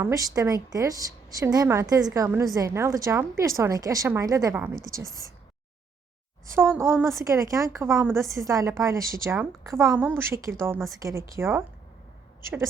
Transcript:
Demektir. Şimdi hemen tezgahımın üzerine alacağım. Bir sonraki aşamayla devam edeceğiz. Son olması gereken kıvamı da sizlerle paylaşacağım. Kıvamın bu şekilde olması gerekiyor. Şöyle.